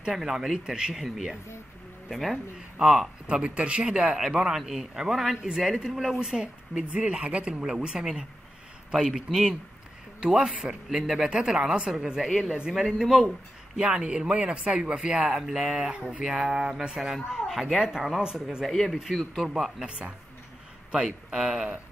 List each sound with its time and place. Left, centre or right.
0.1 s speech: centre
1.0 s speech: centre
2.8 s speech: centre
12.8 s speech: centre
13.7 s speech: centre
15.9 s speech: right
16.3 s speech: centre
19.5 s speech: centre
21.3 s speech: centre